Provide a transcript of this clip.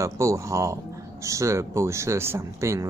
不好，是不是生病？